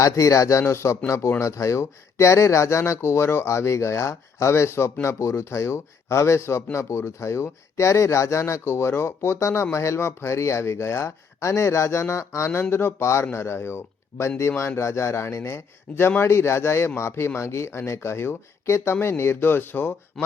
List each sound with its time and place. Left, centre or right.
0.0 s a man's voice: left